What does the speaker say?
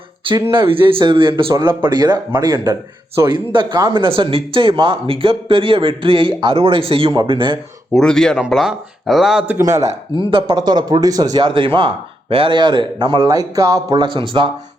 சின்ன விஜய் சேதுபதி என்று சொல்லப்படுகிற மணிகண்டன். ஸோ இந்த காம்பினேஷன் நிச்சயமாக மிகப்பெரிய வெற்றியை அறுவடை செய்யும் அப்படின்னு உறுதியாக நம்பலாம். எல்லாத்துக்கும் மேலே இந்த படத்தோட ப்ரொடியூசர்ஸ் யார் தெரியுமா? வேற யார், நம்ம லைக்கா ப்ரொடக்ஷன்ஸ் தான்.